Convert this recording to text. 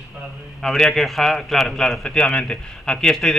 Habría que... Claro, efectivamente. Aquí estoy.